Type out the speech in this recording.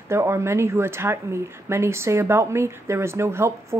There are many who attack me. Many say about me, there is no help for